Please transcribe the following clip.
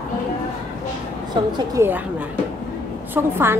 送食嘢係咪啊？送飯。